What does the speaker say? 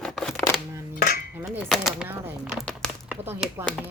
ประมาณนี้ ให้มันได้ใส่บักนาวได้ บ่ต้องเฮ็ดกว้างแฮ